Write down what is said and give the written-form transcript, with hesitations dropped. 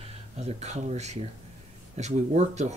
Other colors here. As we work the